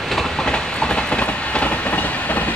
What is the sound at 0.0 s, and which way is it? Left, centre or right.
Train, centre.